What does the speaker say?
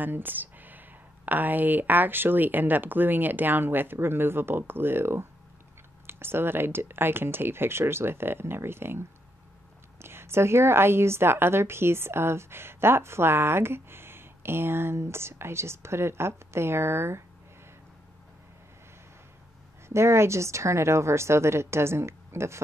And I actually end up gluing it down with removable glue so that I can take pictures with it and everything. So here I use that other piece of that flag and I just put it up there. There I just turn it over so that it doesn't, the